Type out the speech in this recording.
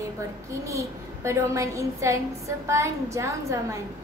Lebar kini, pedoman insan sepanjang zaman.